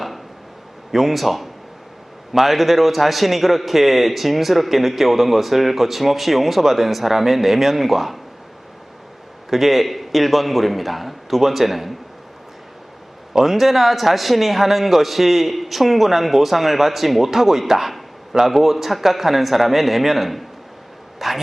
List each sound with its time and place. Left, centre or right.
0.9 s a man's voice: centre
9.5 s a man's voice: centre
13.3 s a man's voice: centre